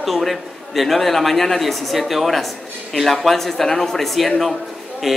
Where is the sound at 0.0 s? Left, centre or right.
Centre.